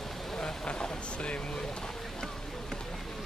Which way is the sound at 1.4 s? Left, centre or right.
Left.